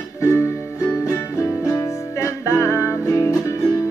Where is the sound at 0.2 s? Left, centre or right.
Left.